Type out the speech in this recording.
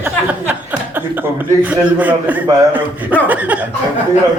की public stage पण आलं की बाया रावते आणि पब्लिक.